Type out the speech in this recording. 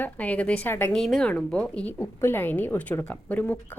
ഏകദേശം അടങ്ങിയെന്ന് കാണുമ്പോൾ ഈ ഉപ്പ് ലൈനി ഒഴിച്ചു കൊടുക്കാം. ഒരു മുക്കാൽ